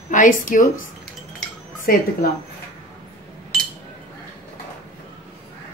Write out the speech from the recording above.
Ice cubes சேர்த்துக்கலாம்.